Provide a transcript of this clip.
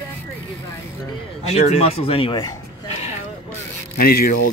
Effort, you guys. It is. I need some muscles anyway. That's how it works. I need you to hold.